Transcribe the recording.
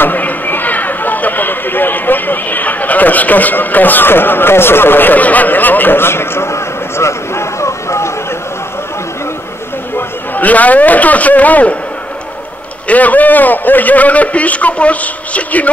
Κάτσε, κάτσε, κάτσε, κάτσε, κάτσε, κάτσε. Λαέ του Θεού, εγώ ο γέρον επίσκοπος συγκινώ.